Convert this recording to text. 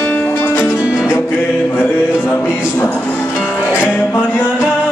Y aunque no eres la misma que Mariana.